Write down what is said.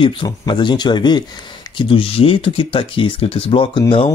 Y. Mas a gente vai ver que do jeito que está aqui escrito esse bloco, não